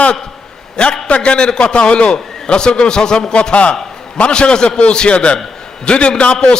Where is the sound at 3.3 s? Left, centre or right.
Left.